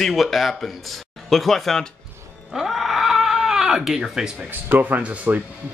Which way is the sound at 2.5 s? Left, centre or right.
Centre.